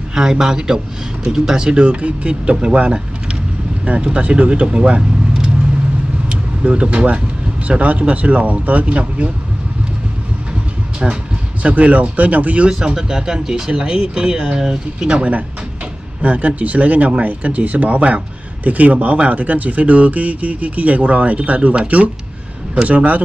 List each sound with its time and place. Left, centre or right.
0.1 s speech: centre
3.8 s speech: right
6.6 s speech: right
11.6 s speech: right
12.6 s speech: centre
13.7 s speech: right
16.2 s speech: right
22.8 s speech: right